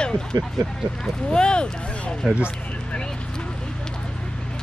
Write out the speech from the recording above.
Whoa! I just.